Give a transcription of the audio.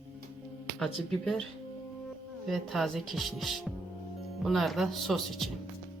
Acı biber ve taze kişniş. Bunlar da sos için.